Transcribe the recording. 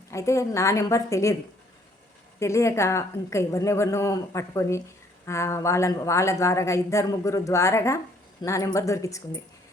అయితే నా నెంబర్ తెలియదు. తెలియక ఇంకా ఎవరినెవరినో పట్టుకొని వాళ్ళ ద్వారాగా ఇద్దరు ముగ్గురు ద్వారాగా నా నెంబర్ దొరికించుకుంది.